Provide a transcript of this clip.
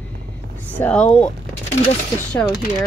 So, and just to show here,